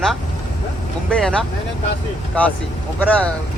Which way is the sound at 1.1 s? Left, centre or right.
Centre.